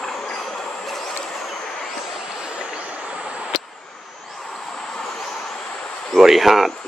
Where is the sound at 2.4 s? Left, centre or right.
Right.